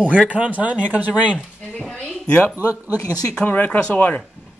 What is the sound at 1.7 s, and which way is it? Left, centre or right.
Music, centre.